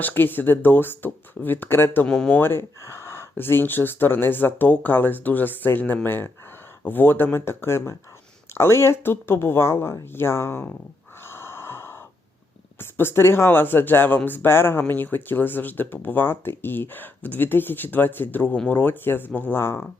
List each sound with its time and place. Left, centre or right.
0.0 s speech: left
2.0 s speech: centre
2.4 s speech: left
11.2 s gasp: left
12.8 s speech: left